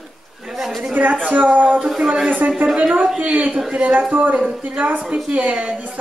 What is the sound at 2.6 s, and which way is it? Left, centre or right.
Speech, right.